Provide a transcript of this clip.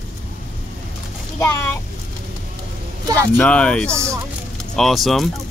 We got Nice. Awesome.